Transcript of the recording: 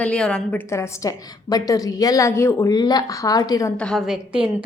ಅಲ್ಲಿ ಅವ್ರು ಅಂದ್ಬಿಡ್ತಾರೆ ಅಷ್ಟೇ. ಬಟ್ ರಿಯಲ್ ಆಗಿ ಒಳ್ಳೆ ಹಾರ್ಟ್ ಇರೋಂತಹ ವ್ಯಕ್ತಿ ಅಂತ.